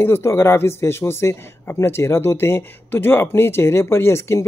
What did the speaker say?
दोस्तों अगर आप इस फेस वॉश से अपना चेहरा धोते हैं तो जो अपने चेहरे पर या स्किन।